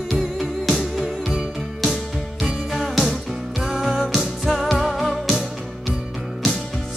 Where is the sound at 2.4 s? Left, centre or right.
Centre.